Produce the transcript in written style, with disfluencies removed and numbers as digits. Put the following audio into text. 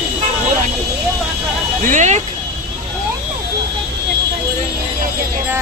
विवेक।